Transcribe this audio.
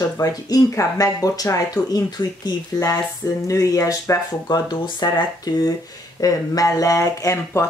Vagy inkább megbocsájtó, intuitív lesz, nőies, befogadó, szerető, meleg, empatikus.